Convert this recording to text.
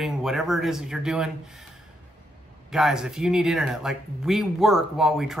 Whatever it is that you're doing. Guys, if you need internet, like we work while we travel.